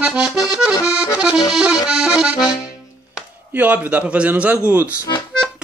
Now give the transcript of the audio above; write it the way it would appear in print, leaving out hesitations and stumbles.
E óbvio, dá pra fazer nos agudos.